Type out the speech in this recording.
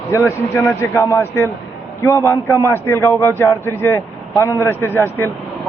जलसिंचनाचे कामं असतील किंवा बांधकामं असतील, गावगावच्या अडचणीचे पानंद रस्त्याचे असतील.